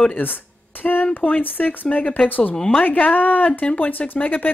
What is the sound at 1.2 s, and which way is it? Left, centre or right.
Speech, left.